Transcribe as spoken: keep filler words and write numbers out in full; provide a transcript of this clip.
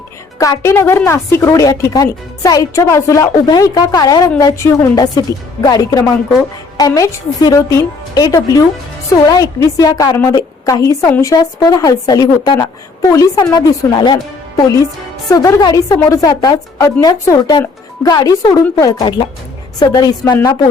काटेनगर, Nashik road या ठिकाणी साईडच्या बाजूला उभ्या एका काळ्या रंगाची होंडा सिटी गाडी क्रमांक M H zero तीन ए डब्ल्यू सोळा एकवीस या कारमध्ये काही संशयास्पद हालचाली होताना पोलिसांना दिसून आल्यानं पोलीस सदर गाडी समोर जाताच अज्ञात चोरट्यानं गाडी सोडून पळ काढला. सदर इसमांना.